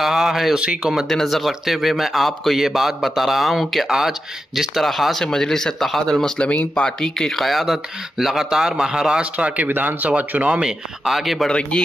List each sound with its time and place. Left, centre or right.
0.0 s speech: centre
9.2 s speech: right
9.7 s speech: right
10.6 s speech: centre
11.4 s a man's voice: centre